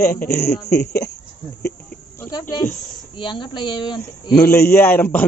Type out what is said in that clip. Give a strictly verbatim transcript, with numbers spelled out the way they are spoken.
Okay friends, ఈ అంగట్లో ఏవి నువ్వు లెయ్యే ఆయన.